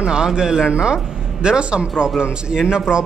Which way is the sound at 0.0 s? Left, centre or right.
Right.